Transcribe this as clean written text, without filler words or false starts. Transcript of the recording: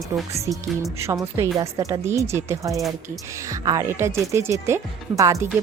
সিকিম সমস্ত এই রাস্তাটা দিয়েই যেতে হয় আর কি। আর এটা যেতে যেতে বাঁদিকে।